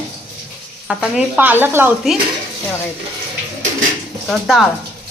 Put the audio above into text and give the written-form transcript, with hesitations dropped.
आता मी पालक लावती. हे बघा इथे. तर डाळ.